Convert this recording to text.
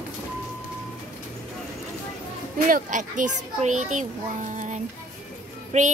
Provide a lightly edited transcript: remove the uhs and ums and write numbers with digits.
Look at this pretty one.